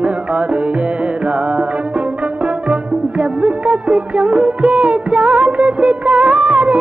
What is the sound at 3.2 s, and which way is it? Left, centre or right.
Music, right.